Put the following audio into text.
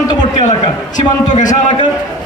সীমান্তবর্তী এলাকা, সীমান্ত ঘেঁষা এলাকা।